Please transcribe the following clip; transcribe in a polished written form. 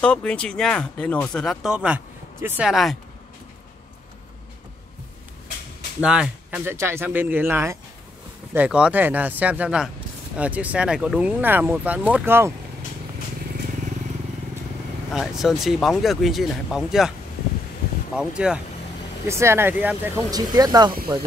Top quý anh chị nhá, để nổ start top này. Chiếc xe này. Đây, em sẽ chạy sang bên ghế lái để có thể là xem là chiếc xe này có đúng là 1,1 vạn không. Đấy, sơn xi bóng chưa quý anh chị này, bóng chưa? Bóng chưa? Chiếc xe này thì em sẽ không chi tiết đâu, bởi vì